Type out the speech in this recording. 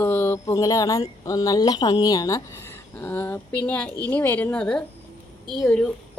പൂങ്കല കാണാൻ നല്ല ഭംഗിയാണ്. പിന്നെ ഇനി വരുന്നത് ഈ ഒരു